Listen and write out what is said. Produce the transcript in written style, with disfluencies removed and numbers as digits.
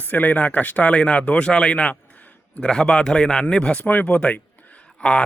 సమస్యలైనా, కష్టాలైనా, దోషాలైనా, గ్రహబాధలైనా అన్నీ భస్మమైపోతాయి. ఆ.